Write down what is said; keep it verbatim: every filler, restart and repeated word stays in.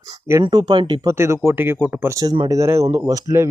ಎಂಟು ಪಾಯಿಂಟ್ ಇಪ್ಪತ್ತೈದು ಕೋಟಿಗೆ ಕೊಟ್ಟು ಪರ್ಚೇಸ್ ಮಾಡಿದ್ದಾರೆ. ಒಂದು ಒಳ್ಳೆ.